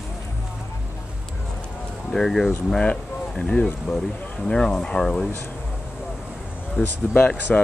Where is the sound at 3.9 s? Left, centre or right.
Centre.